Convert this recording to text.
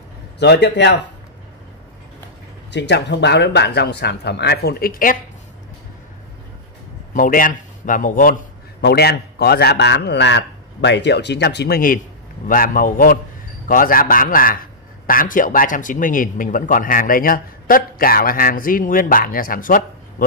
Rồi tiếp theo, trịnh trọng thông báo đến bạn dòng sản phẩm iPhone XS màu đen và màu gold. Màu đen có giá bán là 7.990.000 và màu gold có giá bán là 8.390.000. Mình vẫn còn hàng đây nhá. Tất cả là hàng zin nguyên bản nhà sản xuất.